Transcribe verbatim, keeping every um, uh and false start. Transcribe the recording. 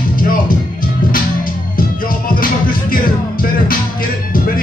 Yo. Yo, motherfuckers, get it better, get it ready.